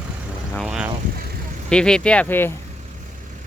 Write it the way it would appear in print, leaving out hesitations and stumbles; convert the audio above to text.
เอา พี่เตี้ยพี่